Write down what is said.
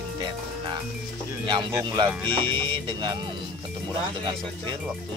Nah, nyambung lagi dengan ketemu lagi dengan sopir waktu.